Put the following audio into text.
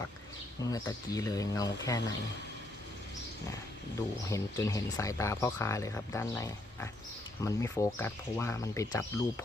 เมื่อตะกี้เลยเงาแค่ไหน นะดูเห็นจนเห็นสายตาพ่อค้าเลยครับด้านในอ่ะมันไม่โฟกัสเพราะว่ามันไปจับรูป